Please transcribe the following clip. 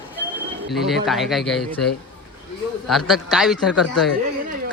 लिहिले काय काय घ्यायचंय. अर्थात काय विचार करतोय?